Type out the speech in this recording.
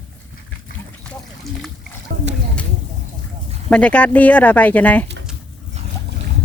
บรรยากาศดีอะไรไปจะไหน